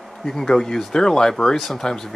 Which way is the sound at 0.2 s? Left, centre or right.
Centre.